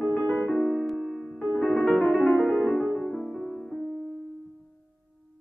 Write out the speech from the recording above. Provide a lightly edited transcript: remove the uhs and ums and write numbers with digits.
(no speech)